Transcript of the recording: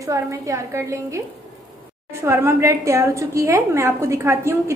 Shawarma तैयार कर लेंगे। शवारमा ब्रेड तैयार हो चुकी है। मैं आपको दिखाती हूँ।